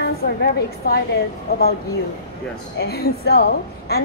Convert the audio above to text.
Fans are very excited about you. Yes. And so,